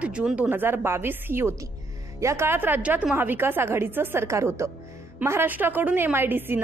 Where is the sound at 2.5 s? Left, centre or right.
Right.